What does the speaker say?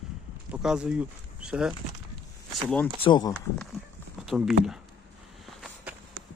Показую ще салон цього автомобіля.